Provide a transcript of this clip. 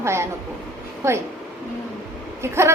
Via नको होय की खरं.